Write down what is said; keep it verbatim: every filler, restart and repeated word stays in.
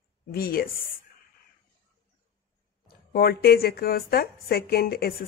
V S. Voltage across the second S.